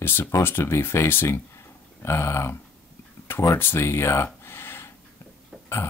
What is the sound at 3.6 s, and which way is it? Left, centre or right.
Speech, left.